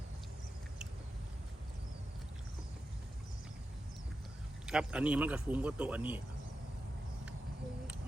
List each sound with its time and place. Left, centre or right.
4.6 s a man's voice: centre